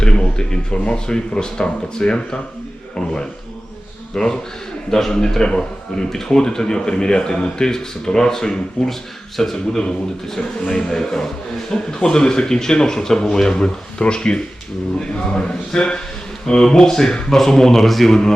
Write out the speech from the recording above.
Отримувати інформацію про стан пацієнта онлайн. Зразу навіть не треба, говорю, підходити до нього, приміряти йому тиск, сатурацію, пульс, все це буде виводитися на екран. Ну, підходили таким чином, щоб це було якби трошки узагальнено. Це бокси у нас умовно розділені.